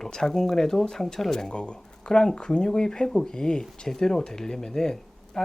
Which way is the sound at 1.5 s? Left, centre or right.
Centre.